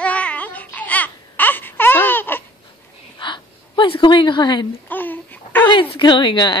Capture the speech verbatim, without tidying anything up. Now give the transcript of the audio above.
What's going on? What's going on?